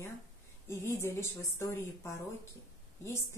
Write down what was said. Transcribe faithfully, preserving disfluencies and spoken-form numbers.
И видя лишь в истории пороки, есть.